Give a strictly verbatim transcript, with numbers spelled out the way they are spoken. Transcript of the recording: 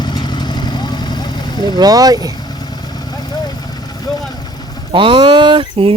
เรียบร้อย อ๋องู.